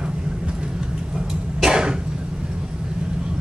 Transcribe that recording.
(no speech)